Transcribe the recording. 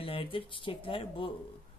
Senelerdir çiçekler bu.